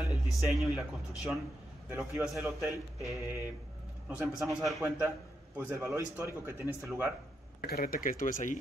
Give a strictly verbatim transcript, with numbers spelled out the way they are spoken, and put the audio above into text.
El diseño y la construcción de lo que iba a ser el hotel, eh, nos empezamos a dar cuenta, pues, del valor histórico que tiene este lugar. La carreta que tú ves ahí.